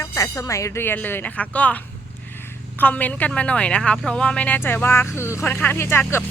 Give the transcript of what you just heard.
ตั้งแต่สมัยเรียนเลยนะคะ ก็ คอมเมนต์กันมาหน่อยนะคะ เพราะว่าไม่แน่ใจว่าคือค่อนข้างที่จะเกือบ